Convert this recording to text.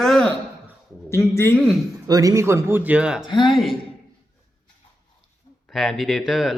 จริง เออ นี่มีคนพูดเยอะ ๆ ใช่ Pan Predator.